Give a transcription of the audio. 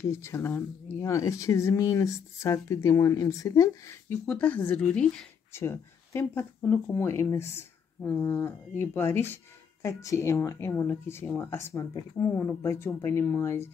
چھِ أسۍ چھَلان یا أسۍ چھِ زٔمیٖنَس سَگ تہِ دِوان اَمہِ سۭتۍ، یہِ کوٗتاہ ضروٗری چھُ۔ تَمہِ پَتہٕ ووٚنُکھ یِمو أمِس، یہِ بارِش کَتہِ چھِ یِوان؟ أمۍ ووٚنُکھ، یہِ چھِ یِوان آسمان پٮ۪ٹھ۔ یِمو ووٚنُکھ بَچو پنٛنہِ ماجہِ۔